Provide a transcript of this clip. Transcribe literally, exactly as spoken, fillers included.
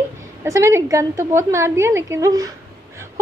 वैसे मैंने गंद तो बहुत मार दिया, लेकिन।